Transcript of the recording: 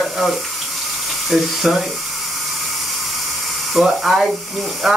It's sunny. But I